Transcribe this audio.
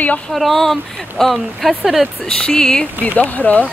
يا حرام، كسرت شيء بظهرها.